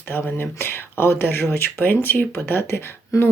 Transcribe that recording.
Обставини, а одержувач пенсії подати.